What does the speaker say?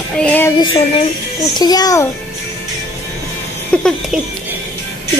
ये अभी सोने, उठ जाओ।